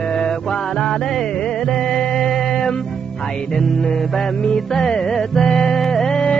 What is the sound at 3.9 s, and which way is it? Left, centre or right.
Music, centre.